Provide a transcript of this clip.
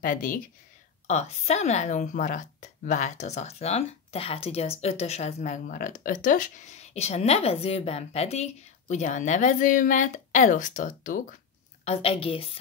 Pedig a számlálónk maradt változatlan, tehát ugye az ötös az megmarad ötös, és a nevezőben pedig ugye a nevezőmet elosztottuk az egész.